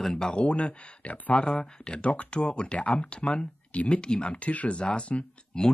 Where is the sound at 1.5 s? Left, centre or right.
Centre.